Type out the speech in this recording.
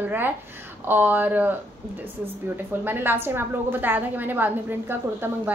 रहा है और this is beautiful. मैंने लास्ट टाइम आप लोगों को बताया था कि मैंने बांधनी प्रिंट का कुर्ता मंगवाया।